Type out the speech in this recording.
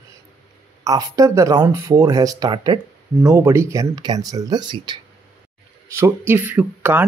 After the round 4 has started, nobody can cancel the seat. So if you can't